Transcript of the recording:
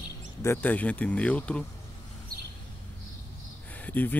Detergente neutro e